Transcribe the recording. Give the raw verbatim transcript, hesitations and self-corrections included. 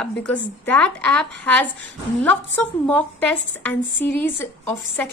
Because that app has lots of mock tests and series of sections.